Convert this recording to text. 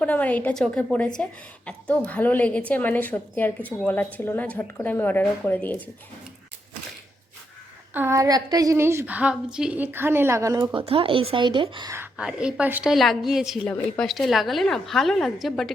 করে আমার এইটা চোখে পড়েছে, এত ভালো লেগেছে, মানে সত্যি আর কিছু বলার ছিল না, ঝট করে আমি অর্ডারও করে দিয়েছি। আর একটা জিনিস ভাবছি এখানে লাগানোর কথা, এই সাইডে, আর এই পাশটায় লাগিয়েছিলাম, এই পাশটায় লাগালে না ভালো লাগছে, বাট।